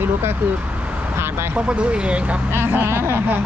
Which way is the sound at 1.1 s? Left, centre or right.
Right.